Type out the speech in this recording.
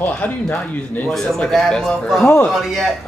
Oh, how do you not use Ninja? That's like the best cognac?